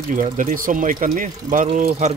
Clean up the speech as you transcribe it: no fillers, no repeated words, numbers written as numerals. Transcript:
Juga. Jadi semua ikan ni baru harga.